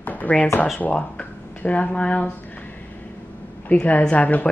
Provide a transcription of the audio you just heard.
Ran slash walk 2.5 miles because I have an appointment.